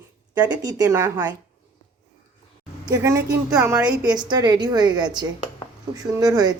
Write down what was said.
যাতে তিতে না হয়। এখানে কিন্তু আমার এই পেস্টটা রেডি হয়ে গেছে, খুব সুন্দর হয়েছে।